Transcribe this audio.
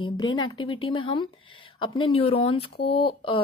brain activity में हम अपने न्यूरॉन्स को